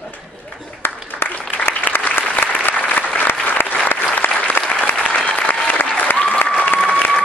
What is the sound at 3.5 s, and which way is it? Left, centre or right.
Applause, left.